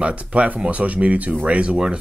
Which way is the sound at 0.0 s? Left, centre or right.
Right.